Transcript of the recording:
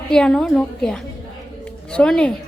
નોકિયાનો, Nokia, Soni.